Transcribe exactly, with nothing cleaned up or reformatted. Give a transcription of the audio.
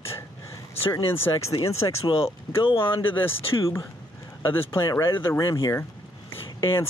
Certain insects, the insects will go onto this tube of this plant right at the rim here and